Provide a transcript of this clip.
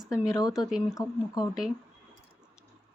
मिरवतो ते मुखवटे.